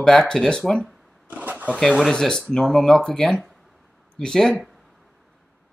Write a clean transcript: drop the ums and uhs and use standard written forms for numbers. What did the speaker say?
Back to this one. Okay, what is this? Normal milk again? You see it?